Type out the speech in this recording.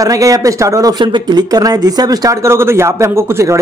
करने के यहाँ पे स्टार्ट वाले ऑप्शन पे क्लिक करना है। जिसे आप स्टार्ट करोगे तो यहाँ पे हमको कुछ।